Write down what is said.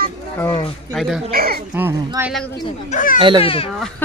Oh, aida. No aila gídung, sir? Aila gídung.